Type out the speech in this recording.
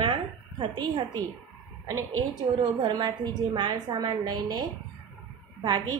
થતી હતી અને એ ચોરો ઘરમાંથી જે માલ સામાન લઈને ભાગી.